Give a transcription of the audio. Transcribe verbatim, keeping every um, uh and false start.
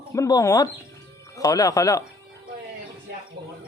มันบ่หด เขาแล้วเขาแล้ว